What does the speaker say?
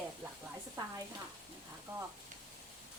บหลากหลายสไตล์ค่ะนะคะก็